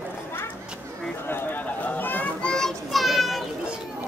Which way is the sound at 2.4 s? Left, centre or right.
Centre.